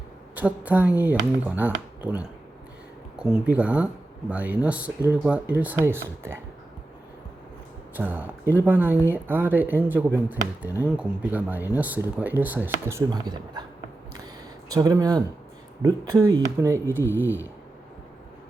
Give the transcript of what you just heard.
첫 항이 0이거나 또는 공비가 마이너스 1과 1 사이에 있을 때, 자, 일반항이 R의 n제곱 형태일 때는 공비가 마이너스 1과 1 사이에 있을 때 수렴하게 됩니다. 자, 그러면 루트 2분의 1이